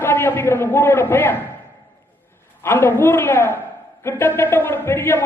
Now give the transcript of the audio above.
அப்படிங்கிறது ஊரோட பெயர். அந்த ஊர்ல கிட்டத்தட்ட ஒரு பெரிய